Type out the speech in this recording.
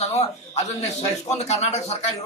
ಅದನ್ನ ಸಹಿಸ್ಕೊಂಡು ಕರ್ನಾಟಕ ಸರ್ಕಾರ.